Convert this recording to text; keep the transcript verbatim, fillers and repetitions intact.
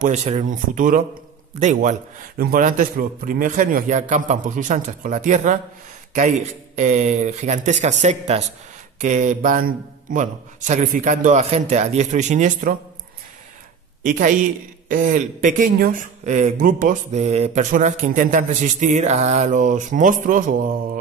Puede ser en un futuro, da igual. Lo importante es que los primigenios ya acampan por sus anchas por la tierra, que hay eh, gigantescas sectas que van, bueno, sacrificando a gente a diestro y siniestro, y que hay eh, pequeños eh, grupos de personas que intentan resistir a los monstruos o.